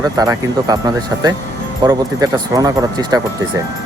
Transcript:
তারা কিন্তু আপনাদের সাথে পরবর্তীতে একটা ছলনা করার চেষ্টা করতেছে।